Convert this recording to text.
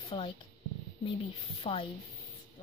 For like maybe 5.